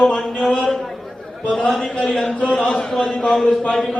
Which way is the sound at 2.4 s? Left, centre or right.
Left.